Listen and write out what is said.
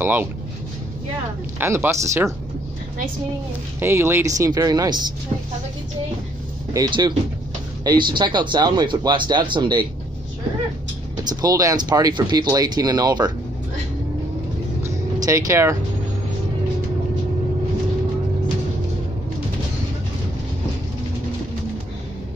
Alone. Yeah. And the bus is here. Nice meeting you. Hey, you ladies seem very nice. Have a good day. Hey, you too. Hey, you should check out Soundwave at West Ed someday. Sure. It's a pool dance party for people 18 and over. Take care.